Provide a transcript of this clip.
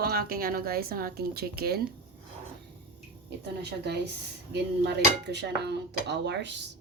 Ang aking ano guys, ang aking chicken. Ito na siya guys. Gin-marinate ko siya ng 2 hours.